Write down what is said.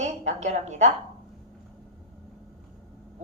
연결합니다.